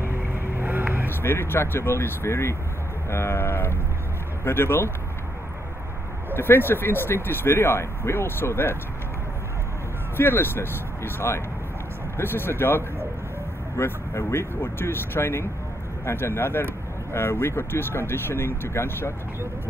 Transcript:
It's very tractable, it's very biddable. Defensive instinct is very high. We all saw that. Fearlessness is high. This is a dog with a week or two's training and another week or two's conditioning to gunshot.